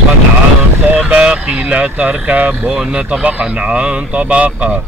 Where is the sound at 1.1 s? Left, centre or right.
Right.